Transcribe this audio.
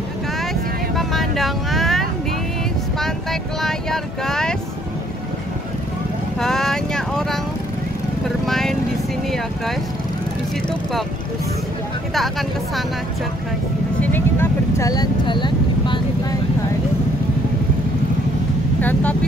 Ya guys, ini pemandangan di Pantai Klayar guys. Banyak orang bermain di sini ya guys. Di situ bagus. Kita akan ke sana aja guys. Di sini kita berjalan-jalan di pantai guys. Dan tapi